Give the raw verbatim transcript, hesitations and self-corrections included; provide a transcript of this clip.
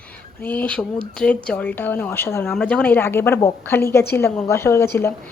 মানে সমুদ্রের জলটা মানে অসাধারণ। আমরা যখন এর আগেরবার বকখালি গেছিলাম, গঙ্গাসাগর গেছিলাম।